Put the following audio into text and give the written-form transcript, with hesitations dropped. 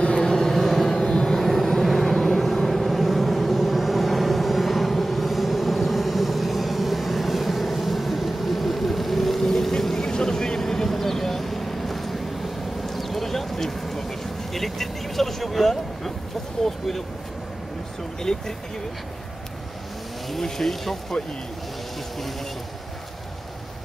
Elektrikli gibi çalışıyor yemin ediyorum ben ya. Soracağım. Elektrikli gibi çalışıyor bu ya. Nasıl mouse böyle? Elektrikli gibi. Bunun şeyi çok iyi, susturucusu.